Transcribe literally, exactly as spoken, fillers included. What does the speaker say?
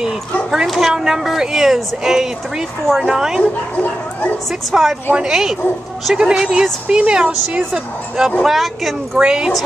Her impound number is A three four nine six five one eight. Sugar Baby is female. She's a, a black and gray.